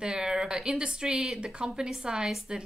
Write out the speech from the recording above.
Their industry, the company size, the